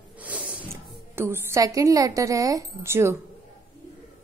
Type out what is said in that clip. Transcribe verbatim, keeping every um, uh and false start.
तो second letter है ज।